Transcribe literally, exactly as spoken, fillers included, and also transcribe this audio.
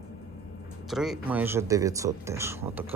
три майже дев'ятсот теж. Отака.